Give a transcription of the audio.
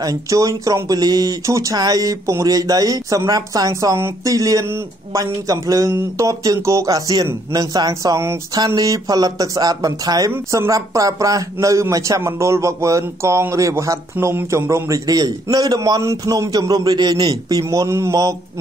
អញ្ជើញក្រុងពាលីឈូសឆាយពង្រាយដីសម្រាប់សាងសង់ទីលានបាញ់កាំភ្លើងទ័ពជើងគោកអាស៊ាន និងសាងសង់ស្ថានីយ៍ផលិតទឹកស្អាតបន្ថែមសម្រាប់ប្រើប្រាស់នៅមជ្ឈមណ្ឌលវឹកហ្វឺនកងរាជអាវុធហត្ថភ្នំជំរំរីករាយ។ នៅតំបន់ភ្នំជំរំរីករាយនេះពីមុនមក